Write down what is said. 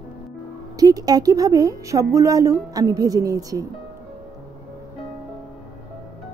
ঠিক একইভাবে সবগুলো আলু আমি ভেজে নিয়েছি।